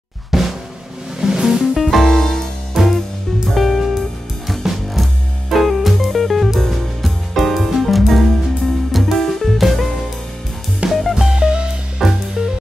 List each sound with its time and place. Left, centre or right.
0.3 s drum: centre
1.2 s music: centre
1.8 s music: centre
2.8 s music: centre
11.2 s music: centre
12.0 s music: centre